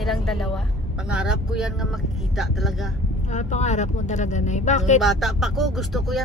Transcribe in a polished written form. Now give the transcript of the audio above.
Nilang dalawa. Pangarap ko yan nga makikita talaga. Ah, pangarap mo talaga, Nay. Bakit? Nung bata pa ko, gusto ko yan.